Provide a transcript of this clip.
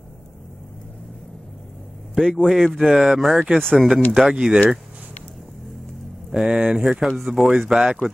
Big wave to Marcus and Dougie there. And here comes the boys back with